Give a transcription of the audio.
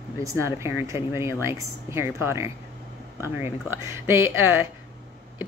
It's not apparent to anybody who likes Harry Potter. I'm a Ravenclaw.